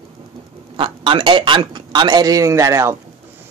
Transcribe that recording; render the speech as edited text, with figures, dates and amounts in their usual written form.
I'm editing that out.